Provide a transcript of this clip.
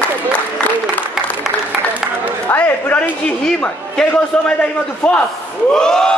Aê, por ordem de rima, quem gostou mais da rima do Foz?